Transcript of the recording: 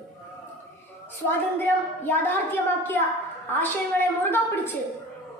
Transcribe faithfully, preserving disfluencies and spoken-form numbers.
സ്വാതന്ത്ര്യം യാഥാർത്ഥ്യമാക്കിയ ആശയങ്ങളെ മുറുകെ പിടിച്ച്.